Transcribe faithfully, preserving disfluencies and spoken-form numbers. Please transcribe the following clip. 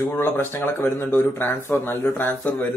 കൂടുള്ള പ്രശ്നങ്ങളൊക്കെ വരുന്നുണ്ട്. ഒരു ട്രാൻസ്ഫർ, നല്ലൊരു ട്രാൻസ്ഫർ വരുന്നു.